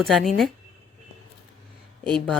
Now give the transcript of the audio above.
জানি না। এই।